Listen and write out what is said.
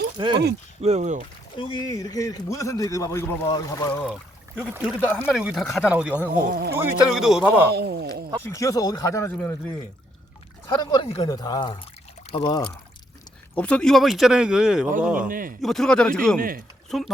네. 아니, 왜요? 여기 이렇게 모여서 이거 봐봐, 이거 봐봐, 이거 봐봐요. 이렇게 다 한 마리 여기 다 가잖아 어디 하고 여기 있잖아, 여기도 봐봐. 지금 기어서 어디 가잖아 지금 얘네들이 사는 거라니까요 다. 봐봐. 없어. 이거 봐봐, 있잖아요 이거 봐봐. 있네. 이거 들어가잖아 지금. 있네. 손.